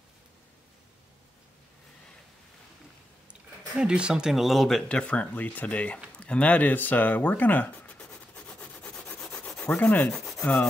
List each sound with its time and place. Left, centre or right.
3.7 s speech: centre
4.8 s speech: centre
8.0 s rub: centre
10.4 s speech: centre